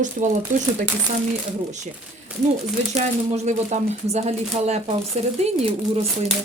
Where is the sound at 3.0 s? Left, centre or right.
Right.